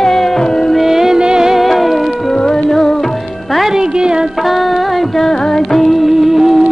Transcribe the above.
मेले कोलों भर गया साडा जी।